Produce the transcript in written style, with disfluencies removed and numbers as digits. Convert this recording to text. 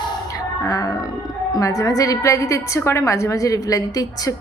মাঝে মাঝে রিপ্লাই দিতে ইচ্ছে করে, মাঝে মাঝে রিপ্লাই দিতে ইচ্ছে।